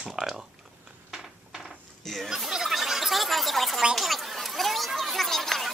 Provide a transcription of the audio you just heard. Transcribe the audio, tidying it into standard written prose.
Smile. Yeah.